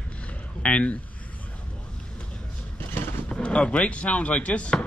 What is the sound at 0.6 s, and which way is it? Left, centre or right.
Speech, left.